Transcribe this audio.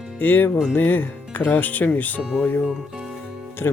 І вони краще між собою.